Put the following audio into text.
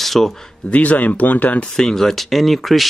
So these are important things that any Christian